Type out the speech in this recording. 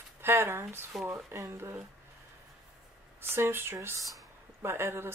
Patterns for in the Seamstress by Edyta